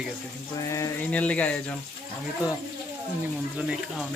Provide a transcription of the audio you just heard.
গেছে, কিন্তু এই লেগে আয়োজন, আমি তো নিমন্ত্রণে খাওয়ানো।